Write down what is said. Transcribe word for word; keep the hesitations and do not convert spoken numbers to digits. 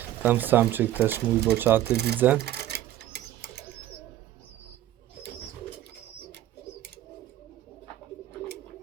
Tam samczyk też mój boczaty widzę.